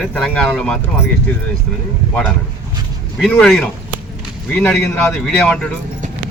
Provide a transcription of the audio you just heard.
తెలంగాణలో మాత్రం వాళ్ళకి ఎస్టీ రిజర్వేషన్ ఇస్తున్నారని వాడు అన్నాడు. వీడిని కూడా అడిగినాం. వీడిని అడిగిన తర్వాత వీడేమంటాడు?